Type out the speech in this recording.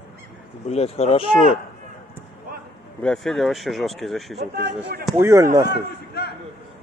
Блять, хорошо. Бля, Федя вообще жесткий защитник, пиздец. Пуйоль нахуй.